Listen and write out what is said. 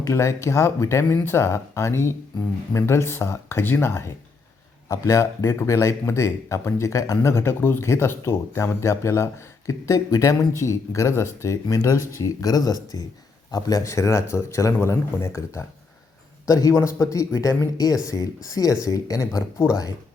म्हटलेलं आहे की हा विटॅमिनचा आणि मिनरल्सचा खजिना आहे. आपल्या day to day लाईफमध्ये आपण जे काय अन्न घटक रोज घेत असतो, त्यामध्ये आपल्याला कित्येक विटॅमिनची गरज असते, मिनरल्सची गरज असते आपल्या शरीराचं चलनवलन होण्याकरिता. तर ही वनस्पती व्हिटॅमिन ए असेल, सी असेल, याने भरपूर आहे.